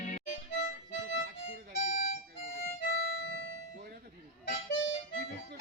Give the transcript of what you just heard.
দুটো গাছ ধরে দাঁড়িয়ে আছে।